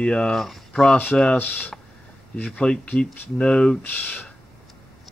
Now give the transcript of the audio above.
Process. Userplate keeps notes.